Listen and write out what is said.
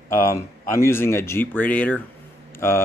I'm using a Jeep radiator.